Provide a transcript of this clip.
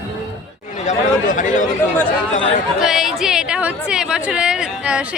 তো এই যে এটা হচ্ছে এবছরের।